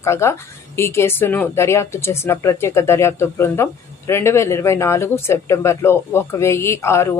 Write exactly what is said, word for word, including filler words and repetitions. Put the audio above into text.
కాగా, ఈ కేసును దర్యాప్తు చేసిన ప్రత్యేక దర్యాప్తు బృందం రెండు వేల ఇరవై నాలుగు సెప్టెంబర్లో ఒక వెయ్యి ఆరు.